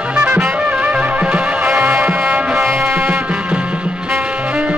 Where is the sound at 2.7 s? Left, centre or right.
Right.